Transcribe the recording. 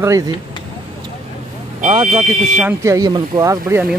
रही थी। आज जाके कुछ शांति आई है मन को, आज बढ़िया नींद।